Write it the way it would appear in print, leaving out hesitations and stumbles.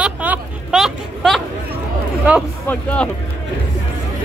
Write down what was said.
That was fucked up.